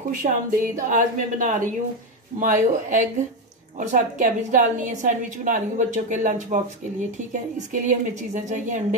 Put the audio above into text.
खुश आमदीद। आज मैं बना रही हूँ मायो एग और साथ कैबेज डालनी है। सैंडविच बना रही हूँ बच्चों के लंच बॉक्स के लिए, ठीक है। इसके लिए हमें चीज़ें चाहिए, अंडे।